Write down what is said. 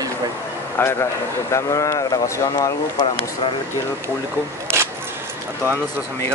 A ver, dame una grabación o algo para mostrarle aquí al público, a todas nuestras amigas.